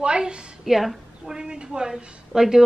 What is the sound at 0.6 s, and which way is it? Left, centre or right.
Speech, centre.